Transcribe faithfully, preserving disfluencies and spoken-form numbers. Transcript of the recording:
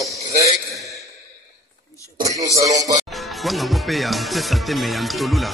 Grec. Puis nous allons Kwanga ngo mpe ya ntesa te me ya ntolula.